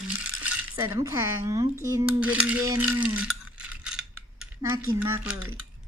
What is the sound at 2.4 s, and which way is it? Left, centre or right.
Mechanisms, centre.